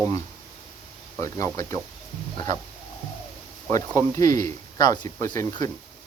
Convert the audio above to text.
ม เปิดเงากระจกนะครับ เปิดคมที่ 90%ขึ้น